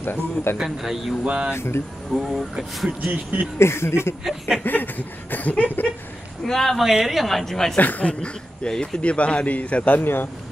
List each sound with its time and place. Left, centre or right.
0.0 s a man's voice: left
0.7 s speech: centre
1.2 s speech: centre
1.5 s speech: left
2.1 s speech: centre
3.1 s speech: right
3.5 s speech: left
4.2 s speech: centre
4.6 s a sound: left
6.4 s a woman's voice: centre
7.7 s a sound: left
8.1 s a man's voice: centre